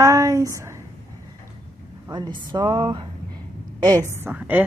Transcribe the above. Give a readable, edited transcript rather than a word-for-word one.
Olha só. Essa.